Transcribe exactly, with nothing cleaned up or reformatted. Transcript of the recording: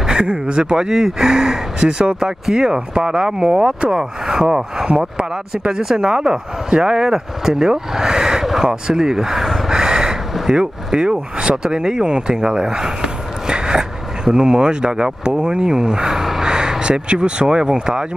Você pode se soltar aqui, ó, parar a moto, ó, ó, moto parada, sem pezinho, sem nada, ó, já era, entendeu? Ó, se liga. Eu, eu só treinei ontem, galera. Eu não manjo da H porra nenhuma. Sempre tive o sonho, a vontade.